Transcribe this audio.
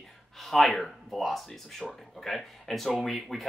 Higher velocities of shortening, okay? And so when we